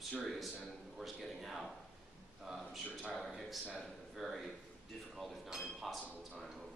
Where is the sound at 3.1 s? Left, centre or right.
Centre.